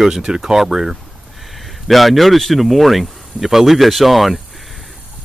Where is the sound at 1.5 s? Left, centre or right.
Centre.